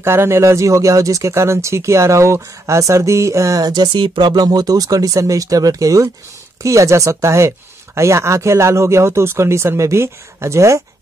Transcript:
कारण एलर्जी हो गया हो, जिसके कारण छींके आ रहा हो, सर्दी जैसी प्रॉब्लम हो, तो उस कंडीशन में इस टैबलेट का यूज किया जा सकता है। या आंखें लाल हो गया हो तो उस कंडीशन में भी जो है।